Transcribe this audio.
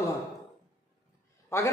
अगर।